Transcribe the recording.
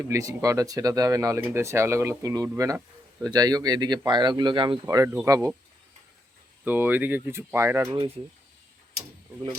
Bleaching powder ছেটাতে হবে, নাহলে কিন্তু শ্যাওলাগুলো তুলে উঠবে না। তো যাই হোক, এদিকে পায়রাগুলোকে আমি ঘরে ঢোকাবো। তো এদিকে কিছু পায়রা রয়েছে, ওগুলোকে।